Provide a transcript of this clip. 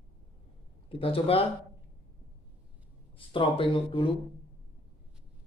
Kita coba strobing dulu.